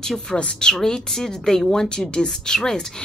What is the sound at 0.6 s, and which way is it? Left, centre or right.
Speech, left.